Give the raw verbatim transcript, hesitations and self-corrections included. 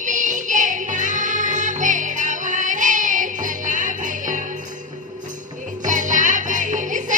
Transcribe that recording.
चला भैया, चला बहिन।